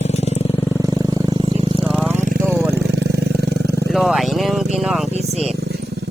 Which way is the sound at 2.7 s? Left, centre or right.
Right.